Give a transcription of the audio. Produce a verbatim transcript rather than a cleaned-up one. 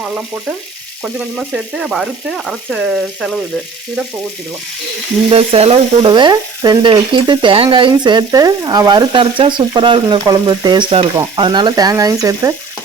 எல்லாம் போட்டு கொஞ்சம் கொஞ்சமாக சேர்த்து வறுத்து அரைச்ச செலவு இது. இதை இப்போ ஊற்றிக்கலாம். இந்த செலவு கூடவே ரெண்டு கீத்து தேங்காயும் சேர்த்து வறுத்து அரைச்சா சூப்பராக இருக்குங்க, குழம்பு டேஸ்ட்டாக இருக்கும். அதனால தேங்காயும் சேர்த்து.